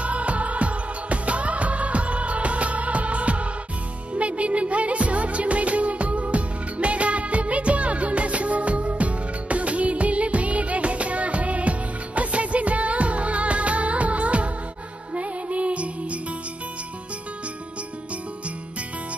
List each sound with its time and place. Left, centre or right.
0.0 s music: right